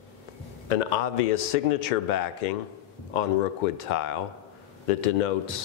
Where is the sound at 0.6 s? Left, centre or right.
Left.